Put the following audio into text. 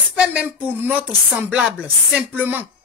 Respect même pour notre semblable, simplement.